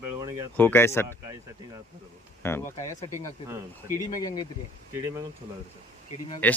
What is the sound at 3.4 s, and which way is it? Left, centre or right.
Speech, centre.